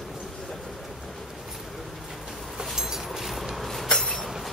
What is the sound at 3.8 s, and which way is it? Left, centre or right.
Train, left.